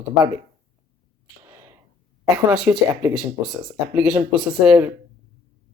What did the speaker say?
পারবে। এখন আসি হচ্ছে application process. Application প্রসেসের।